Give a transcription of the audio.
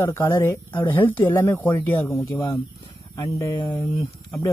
அதோட கலரு, அதோட ஹெல்த் எல்லாமே குவாலிட்டியாக இருக்கும், ஓகேவா? அண்டு அப்படியே.